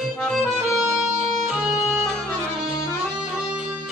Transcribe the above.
(no speech)